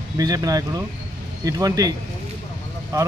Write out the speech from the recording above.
BJP నాయకుడు ఇటువంటి.